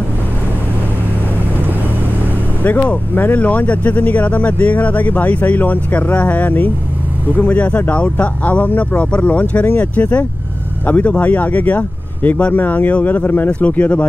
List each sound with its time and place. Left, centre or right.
2.6 s speech: left